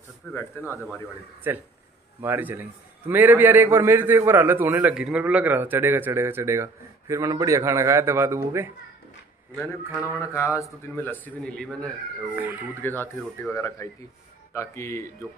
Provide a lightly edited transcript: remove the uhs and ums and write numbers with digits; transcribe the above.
छत पे बैठते ना आज हमारी वाले पे। चल बाहर ही चलेंगे। तो मेरे भी यार एक बार, मेरी तो एक बार हालत होने लगी थी, मेरे को लग रहा था चढ़ेगा चढ़ेगा चढ़ेगा, फिर मैंने बढ़िया खाना खाया दबा दबू के। मैंने खाना वाना खाया आज तो दिन में लस्सी भी नहीं ली मैंने, वो दूध के साथ ही रोटी वगैरह खाई थी, ताकि जो।